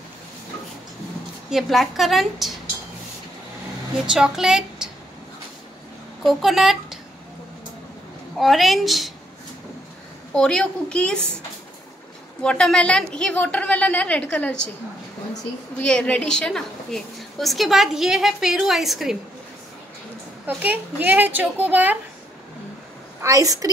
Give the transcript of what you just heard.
ये black currant, ये chocolate, coconut, orange, Oreo cookies, watermelon. ही watermelon है रेड कलरची. कौन सी? ये रेडिश है ना ये. उसके बाद ये है Peru ice cream. Okay, ये है chocobar ice cream.